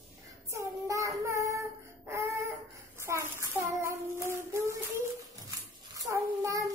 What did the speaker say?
చందమామ సక్కలన్నీ దూది.